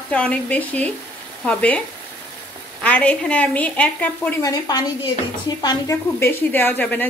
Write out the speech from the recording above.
অনেক বেশি হবে। আর এখানে আমি 1 কাপ পরিমাণে পানি দিয়ে দিচ্ছি। পানিটা খুব বেশি দেওয়া যাবে না,